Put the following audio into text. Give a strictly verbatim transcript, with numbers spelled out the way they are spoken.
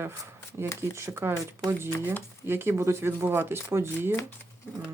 Ф, які чекають події, які будуть відбуватись події.